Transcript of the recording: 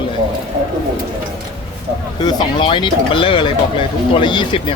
เลย คือ 200 นี่ถุงเบ้อเร่อเลยบอกเลยทุกตัวละ 20 เนี่ย